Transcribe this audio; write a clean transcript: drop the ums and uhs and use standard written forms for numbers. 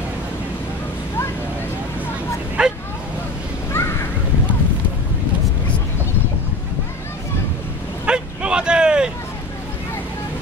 Hey, move.